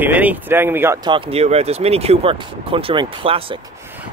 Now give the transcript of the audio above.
Mini. Today I'm going to be talking to you about this Mini Cooper Countryman Classic.